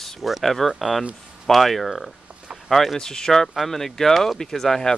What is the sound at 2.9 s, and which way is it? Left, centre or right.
Speech, centre.